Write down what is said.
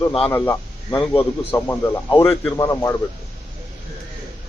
ನಾನಲ್ಲ, ನನಗೂ ಅದಕ್ಕೂ ಸಂಬಂಧ ಇಲ್ಲ. ಅವರೇ ತೀರ್ಮಾನ ಮಾಡಬೇಕು.